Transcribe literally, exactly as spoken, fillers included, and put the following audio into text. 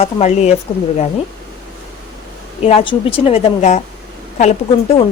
మళ్ళీ వేసుకుందరు కానీ ఇలా చూపించిన విధంగా కలుపుకుంటూ.